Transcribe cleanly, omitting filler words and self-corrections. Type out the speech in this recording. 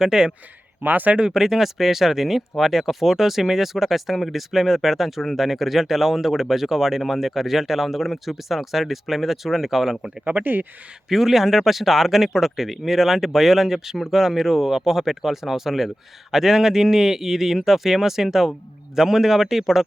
ఎందుకంటే మా సైడ్ విపరీతంగా స్ప్రే చేశారు దీన్ని. వాటి యొక్క ఫోటోస్, ఇమేజెస్ కూడా ఖచ్చితంగా మీకు డిస్ప్లే మీద పెడతాను చూడండి. దాని యొక్క రిజల్ట్ ఎలా ఉందో కూడా, బజుకా వాడిన మంది యొక్క రిజల్ట్ ఎలా ఉందో కూడా మీకు చూపిస్తాను. ఒకసారి డిస్ప్లే మీద చూడండి కావాలనుకుంటే. కాబట్టి purely 100% organic product ఇది. మీరు ఎలాంటి బయోలు అని చెప్పేసి కూడా మీరు అపోహ పెట్టుకోవాల్సిన అవసరం లేదు. అదేవిధంగా దీన్ని ఇది ఇంత ఫేమస్, ఇంత దమ్ముంది కాబట్టి ఈ ప్రొడక్ట్.